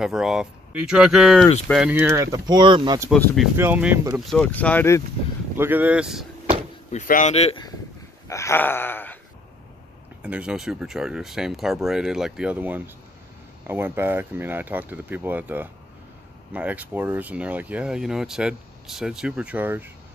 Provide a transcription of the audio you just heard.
Cover off. Hey truckers, Ben here at the port. I'm not supposed to be filming, but I'm so excited. Look at this. We found it. Aha! And there's no supercharger. Same carbureted like the other ones. I went back. I mean, I talked to the people at my exporters, and they're like, yeah, you know, it said supercharged.